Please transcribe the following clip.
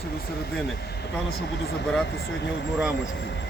До середини. Напевно, що буду забирати сьогодні одну рамочку.